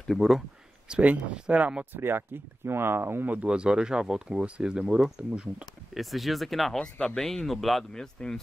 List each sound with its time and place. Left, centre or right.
0.0 s speech: centre
0.8 s speech: centre
1.9 s speech: right; by 5.7 s centre
5.9 s speech: centre